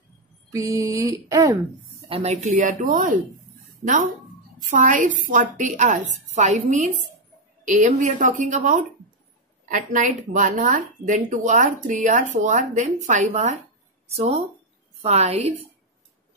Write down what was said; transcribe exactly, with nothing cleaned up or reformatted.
P M. Am I clear to all? Now five forty hours. five means A M we are talking about. At night one hour, then two hour, three hour, four hour, then five hour. So five.